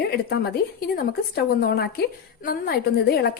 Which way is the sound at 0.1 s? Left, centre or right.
Left.